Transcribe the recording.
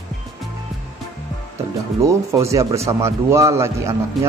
Terdahulu, Fauziah bersama dua lagi anaknya